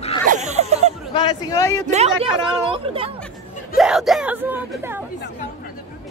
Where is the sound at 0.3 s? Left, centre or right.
Centre.